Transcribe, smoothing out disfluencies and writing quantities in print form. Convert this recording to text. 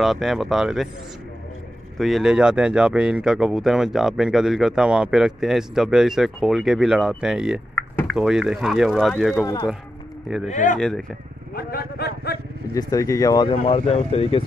लड़ाते हैं, बता रहे थे। तो ये ले जाते हैं जहाँ पे इनका कबूतर है, जहाँ पे इनका दिल करता है वहाँ पे रखते हैं। इस डब्बे से खोल के भी लड़ाते हैं ये। तो ये देखें, ये उड़ा दिया कबूतर, ये देखें, ये देखें जिस तरीके की आवाज़ें मारते हैं उस तरीके से।